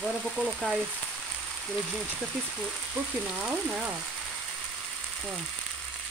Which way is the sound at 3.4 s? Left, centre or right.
Centre.